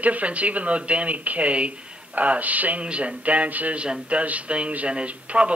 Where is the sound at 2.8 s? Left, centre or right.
Right.